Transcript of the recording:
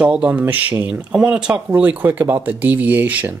Installed on the machine, I want to talk really quick about the deviation.